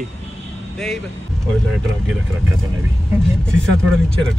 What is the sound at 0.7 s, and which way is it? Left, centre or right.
Speech, centre.